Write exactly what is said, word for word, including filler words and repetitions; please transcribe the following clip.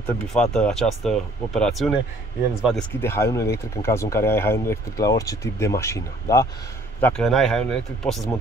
Bifată această operațiune, el îți va deschide haionul electric în cazul în care ai haion electric la orice tip de mașină. Da? Dacă n-ai haion electric, poți să-ți montezi.